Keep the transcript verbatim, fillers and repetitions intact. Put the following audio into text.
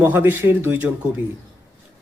মহাদেশের দুইজন কবি।